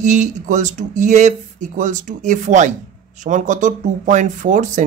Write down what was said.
Equals to EF equals to FY সমান কত? 2.4।